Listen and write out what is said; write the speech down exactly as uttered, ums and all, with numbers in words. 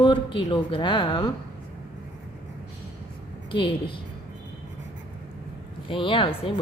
Kilogram કેરી. એટલે અહીંયા આવશે.